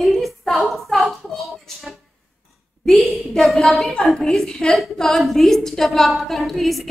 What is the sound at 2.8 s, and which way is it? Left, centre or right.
A woman's voice, centre.